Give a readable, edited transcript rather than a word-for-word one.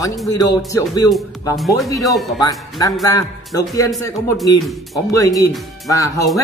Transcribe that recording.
Có những video triệu view và mỗi video của bạn đăng ra đầu tiên sẽ có 1.000, có 10.000 và hầu hết.